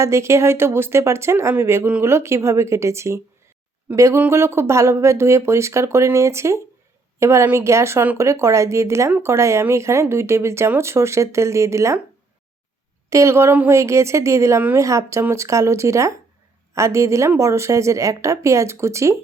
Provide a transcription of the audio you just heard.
দেখে হয়তো বুঝতে পারছেন আমি বেগুনগুলো কিভাবে কেটেছি। বেগুনগুলো খুব ভালোভাবে ধুয়ে পরিষ্কার করে নিয়েছি। এবার আমি গ্যাস অন করে কড়াই দিয়ে দিলাম। কড়াইয়ে আমি এখানে 2 টেবিল চামচ সর্ষের তেল দিয়ে দিলাম। তেল গরম হয়ে গিয়েছে, দিয়ে দিলাম আমি হাফ চামচ কালো জিরা আর দিয়ে দিলাম বড় সাইজের একটা পেঁয়াজ কুচি।